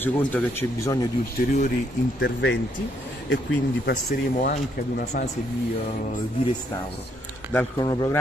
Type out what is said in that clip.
Conto che c'è bisogno di ulteriori interventi e quindi passeremo anche ad una fase di restauro. Dal cronoprogramma.